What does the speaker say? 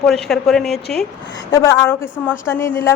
পরিষ্কার করে নিয়েছি। এবার আরও কিছু মশলা নিয়ে নিলাম।